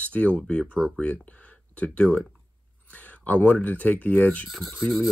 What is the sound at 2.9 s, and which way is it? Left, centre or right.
Speech, left.